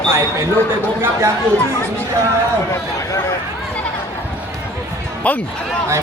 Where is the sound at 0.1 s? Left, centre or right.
Right.